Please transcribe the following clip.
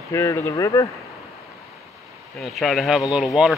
Here to the river. Gonna try to have a little water.